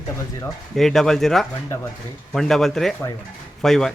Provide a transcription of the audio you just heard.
00 800 133 133 51. 51.